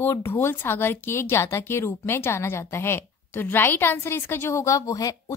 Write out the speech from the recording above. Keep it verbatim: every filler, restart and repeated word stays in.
को ढोल सागर के ज्ञाता के रूप में जाना जाता है? तो राइट आंसर इसका जो होगा वो है।